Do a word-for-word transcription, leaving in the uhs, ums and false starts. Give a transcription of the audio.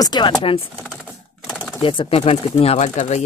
उसके बाद फ्रेंड्स देख सकते हैं फ्रेंड्स कितनी आवाज़ कर रही है।